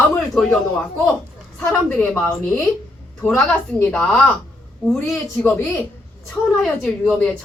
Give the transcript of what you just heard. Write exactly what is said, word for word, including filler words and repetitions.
마음을 돌려놓았고 사람들의 마음이 돌아갔습니다. 우리의 직업이 천하여질 위험에.